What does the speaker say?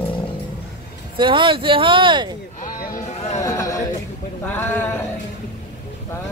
Say hi, say hi. Bye.